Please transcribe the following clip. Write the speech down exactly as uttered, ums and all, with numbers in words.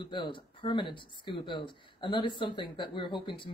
Build, permanent school build, and that is something that we're hoping to.